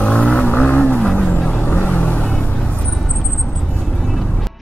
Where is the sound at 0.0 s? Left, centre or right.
Centre.